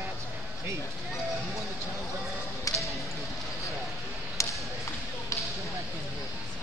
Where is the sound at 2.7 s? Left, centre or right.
Left.